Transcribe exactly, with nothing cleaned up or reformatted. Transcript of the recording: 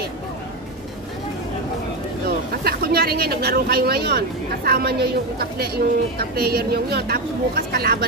So, kasi kunyari ngayon, naglaro kayo ngayon, kasama nyo yung kaple, yung ka-player nyo yun, tapos bukas kalaban.